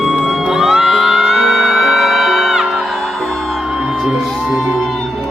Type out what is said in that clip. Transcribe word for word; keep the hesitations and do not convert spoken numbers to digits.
잊을 수.